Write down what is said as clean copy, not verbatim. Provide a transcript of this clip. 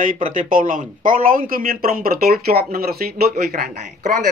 ប្រទេសប៉ូឡូញ។ ប៉ូឡូញគឺមានព្រំប្រទល់ជាប់នឹងរុស្ស៊ីដូចអ៊ុយក្រែនដែរ គ្រាន់តែ